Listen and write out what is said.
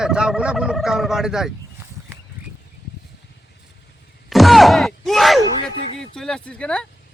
যা বলে বলুক, আমি বাড়ি যাই। তুই থেকে চলে আসছিস কেন?